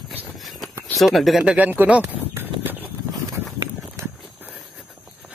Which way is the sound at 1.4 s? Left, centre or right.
Centre.